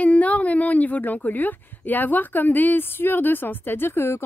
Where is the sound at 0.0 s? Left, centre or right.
Left.